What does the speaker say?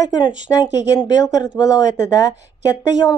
Kun o'tishdan keyin Belgorod viloyatida katta.